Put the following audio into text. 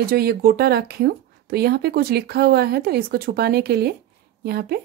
जो ये गोटा रखी हूँ तो यहाँ पे कुछ लिखा हुआ है, तो इसको छुपाने के लिए यहाँ पे।